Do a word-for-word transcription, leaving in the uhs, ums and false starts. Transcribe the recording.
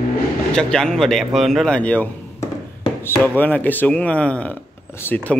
Chắc chắn và đẹp hơn rất là nhiều so với là cái súng uh, xịt thông.